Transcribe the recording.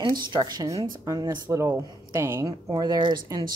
Instructions on this little thing, or there's